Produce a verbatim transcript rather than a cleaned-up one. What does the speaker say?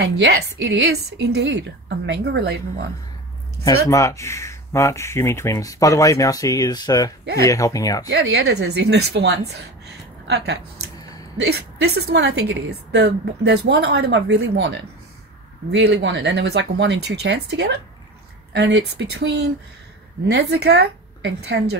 And yes, it is indeed a manga-related one. As March, March YumeTwins. By the way, Mousy is uh, yeah. here helping out. Yeah, the editor's in this for once. Okay. If this is the one I think it is. The there's one item I really wanted. Really wanted. And there was like a one in two chance to get it. And it's between Nezuko and Tanjiro.